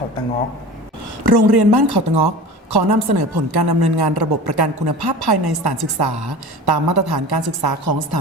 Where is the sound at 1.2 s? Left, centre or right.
Right.